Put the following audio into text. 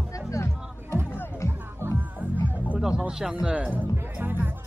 味道超香的。